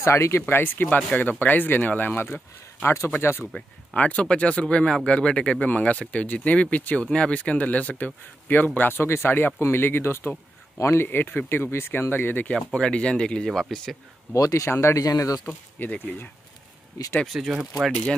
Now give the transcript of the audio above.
साड़ी की प्राइस की बात करें तो प्राइस रहने वाला है मात्र 850 रुपये। 850 रुपये में आप घर बैठे कहीं पे मंगा सकते हो। जितने भी पीस चाहिए उतने आप इसके अंदर ले सकते हो। प्योर ब्रासो की साड़ी आपको मिलेगी दोस्तों ओनली 850 रुपीज़ के अंदर। ये देखिए आप पूरा डिजाइन देख लीजिए वापस से, बहुत ही शानदार डिजाइन है दोस्तों। ये देख लीजिए इस टाइप से जो है पूरा डिजाइन।